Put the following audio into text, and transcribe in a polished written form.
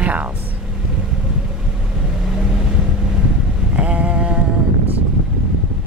House. And